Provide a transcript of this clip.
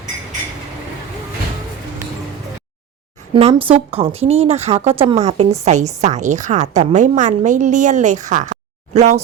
น้ำซุปของที่นี่นะคะก็จะมาเป็นใสๆค่ะ แต่ไม่มันไม่เลี่ยนเลยค่ะ ลอง